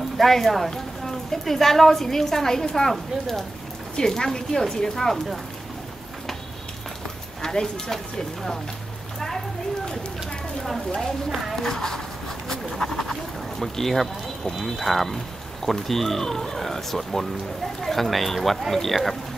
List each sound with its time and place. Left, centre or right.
0.2 s a woman's voice: centre
4.0 s speech: centre
7.4 s speech: left
11.5 s a woman's voice: centre
12.4 s frog: centre
14.6 s a woman's voice: centre